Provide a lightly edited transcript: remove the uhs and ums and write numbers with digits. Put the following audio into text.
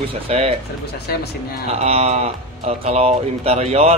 Cc. 1000 cc mesinnya. Kalau interior.